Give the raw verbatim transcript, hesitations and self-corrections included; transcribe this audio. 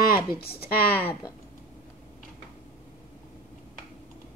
Tab, it's tab.